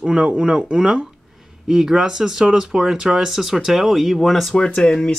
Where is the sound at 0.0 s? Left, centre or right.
Right.